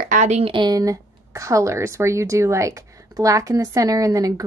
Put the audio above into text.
Adding in colors where you do like black in the center and then a